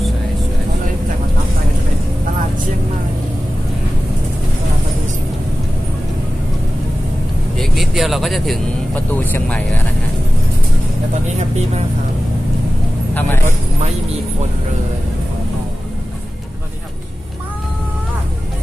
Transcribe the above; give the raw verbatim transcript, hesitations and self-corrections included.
ใช่ใช่ แล้วเลยจากวัดน้ำไปก็จะเป็นตลาดเชียงใหม่ ตลาดประตูเชียงใหม่ เดี๋ยวอีกนิดเดียวเราก็จะถึงประตูเชียงใหม่แล้วนะฮะ แต่ตอนนี้ happy มากครับ ทำไม รถไม่มีคนเลย ตอนนี้ happy มาก